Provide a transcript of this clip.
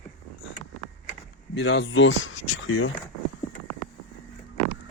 Biraz zor çıkıyor.